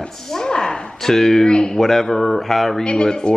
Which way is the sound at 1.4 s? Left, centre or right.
Left.